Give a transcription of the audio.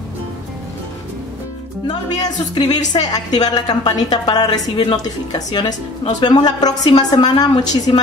No olviden suscribirse, activar la campanita para recibir notificaciones. Nos vemos la próxima semana. Muchísimas